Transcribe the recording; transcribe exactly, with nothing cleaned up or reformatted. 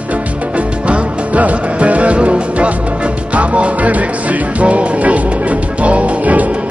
Amore Mexico, oh.